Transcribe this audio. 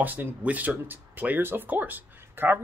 Boston with certain players? Of course. Kyrie.